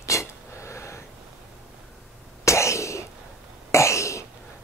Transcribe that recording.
K A.